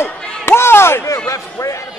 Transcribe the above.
1.